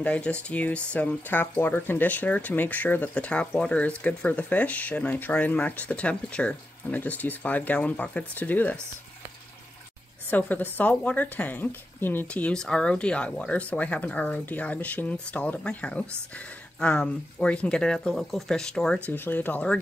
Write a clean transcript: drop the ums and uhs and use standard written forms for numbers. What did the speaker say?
And I just use some tap water conditioner to make sure that the tap water is good for the fish, and I try and match the temperature. And I just use 5-gallon buckets to do this. So for the saltwater tank, you need to use RODI water. So I have an RODI machine installed at my house, or you can get it at the local fish store. It's usually $1 a